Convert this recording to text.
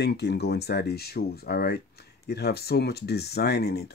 Thinking go inside these shoes, all right? It have so much design in it.